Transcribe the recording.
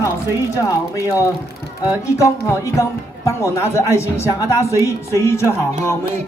好，随意就好。我们有义工哈，义工帮我拿着爱心箱啊，大家随意随意就好哈。我们。